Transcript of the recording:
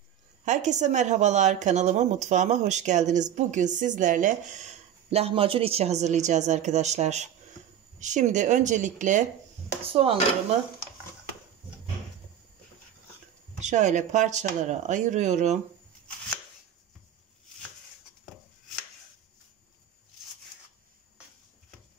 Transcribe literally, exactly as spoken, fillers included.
Herkese merhabalar, kanalıma, mutfağıma hoş geldiniz. Bugün sizlerle lahmacun içi hazırlayacağız arkadaşlar. Şimdi öncelikle soğanlarımı şöyle parçalara ayırıyorum.